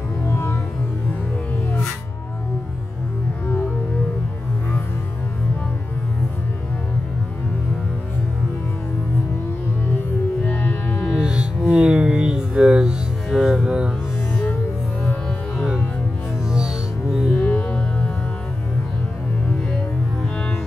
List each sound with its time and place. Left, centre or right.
0.3 s music: left
10.5 s music: left
11.2 s music: centre
16.6 s music: centre
17.3 s music: left